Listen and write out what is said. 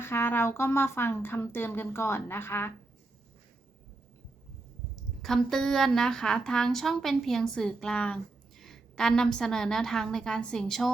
นะคะเราก็มาฟังคำเตือนกันก่อนนะคะ คำเตือนนะคะ ทางช่องเป็นเพียงสื่อกลาง การนำเสนอแนวทางในการเสี่ยงโชค